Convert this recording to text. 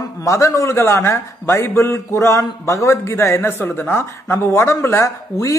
மத நூல்களான பைபிள், குரான், பகவத்கீதா என்ன சொல்லுதுன்னா, நம்ம உடம்புல உயிர்